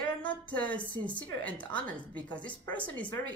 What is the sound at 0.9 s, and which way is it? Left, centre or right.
A woman's voice, centre.